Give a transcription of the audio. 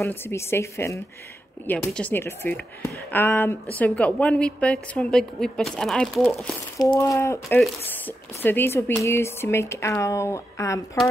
Wanted to be safe and yeah, we just needed food. So we got one Weetbix, one big Weetbix, and I bought 4 oats. So these will be used to make our porridge.